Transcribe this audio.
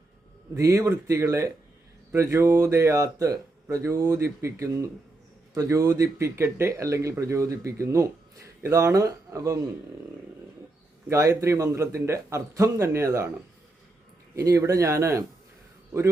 ധീവൃത്തികളെ പ്രചോദയാത്ത് പ്രചോദിപ്പിക്കുന്നു, പ്രചോദിപ്പിക്കട്ടെ അല്ലെങ്കിൽ പ്രചോദിപ്പിക്കുന്നു. ഇതാണ് അപ്പം ഗായത്രി മന്ത്രത്തിന്റെ അർത്ഥം തന്നെ അതാണ്. ഇനി ഇവിടെ ഞാൻ ഒരു